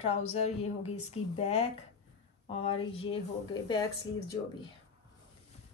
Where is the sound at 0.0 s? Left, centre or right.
Left.